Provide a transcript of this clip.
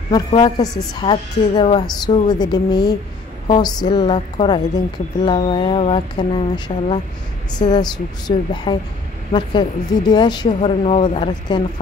Marka waa kaas asxaabteeda, waa soo wada dhameeyey, hoos ilaa kora idinka bilaabaya. Waa kana, maasha Allah, sidaasuu kusoo baxay. Marka videoyaashii horena waa wada aragteen.